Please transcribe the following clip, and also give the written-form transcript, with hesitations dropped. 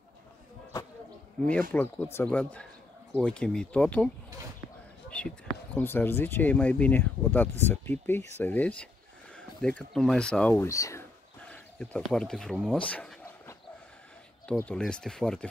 Mi-e plăcut să văd cu ochii mei totul și, cum s-ar zice, e mai bine odată să pipei, să vezi, decât numai să auzi. E foarte frumos. Totul este foarte